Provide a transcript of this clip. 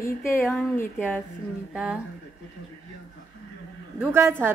2대 0이 되었습니다. 누가 잘